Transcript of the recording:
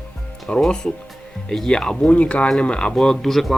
Розсуд є або унікальними, або дуже класно.